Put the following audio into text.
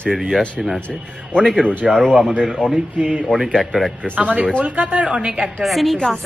রিয়া সেন আছে, অনেকে রয়েছে, আরো আমাদের অনেকে অনেক অ্যাক্টর অ্যাক্ট্রেস আমাদের কলকাতার অনেক অ্যাক্টর।